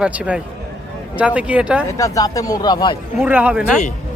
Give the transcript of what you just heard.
পাচ্ছি ভাই। যাতে কি এটা? এটা জাতে মুর্রা ভাই। মুর্রা হবে না? জি।